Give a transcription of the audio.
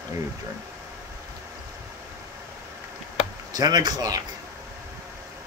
I need a drink. 10 o'clock.